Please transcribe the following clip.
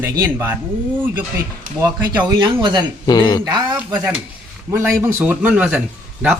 ได้ยินบาดอู้ยจะไปบอกให้เจ้าอีหยังว่าซั่นหนึ่งดับว่าซั่นมาไล่เบิ่งสูตรมันว่าซั่นดับ